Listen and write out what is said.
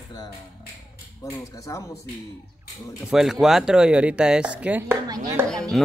Cuando nos casamos y... Fue el 4 y ahorita es ¿qué? Mañana.